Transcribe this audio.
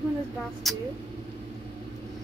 One is basket.